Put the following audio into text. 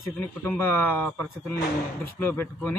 కుటుంబ పరిస్థితుల్ని దృష్టిలో పెట్టుకొని.